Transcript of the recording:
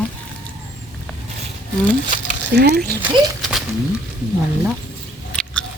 Hmm? Tingnan. Wala.